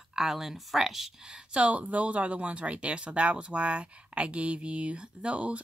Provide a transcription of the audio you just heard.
Island Fresh. So those are the ones right there. So that was why I gave you those.